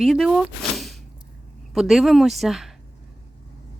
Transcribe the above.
Відео. Подивимося.